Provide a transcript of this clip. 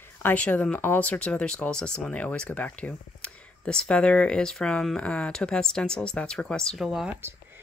I show them all sorts of other skulls. That's the one they always go back to. This feather is from Topaz Stencils. That's requested a lot.